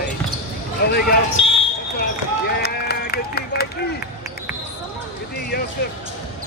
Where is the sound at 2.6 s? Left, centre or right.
Left.